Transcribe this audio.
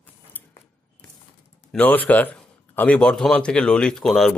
নমস্কার, আমি বর্ধমান থেকে ললিত কোনার।